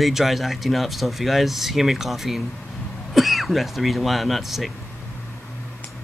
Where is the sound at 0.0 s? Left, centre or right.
Centre.